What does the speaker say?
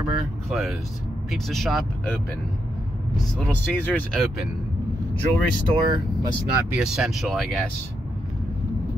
Closed. Pizza shop open. Little Caesars open. Jewelry store must not be essential, I guess.